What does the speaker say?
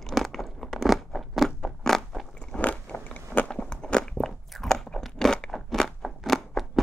(no speech)